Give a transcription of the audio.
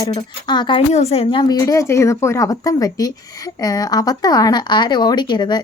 കഴിഞ്ഞ ദിവസം ഞാൻ വീഡിയോ ചെയ്തപ്പോൾ ഒരു അബദ്ധം പറ്റി. അബദ്ധമാണ്, ആരും ഓടിക്കരുത്.